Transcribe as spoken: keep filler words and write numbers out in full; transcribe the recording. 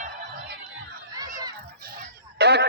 এক।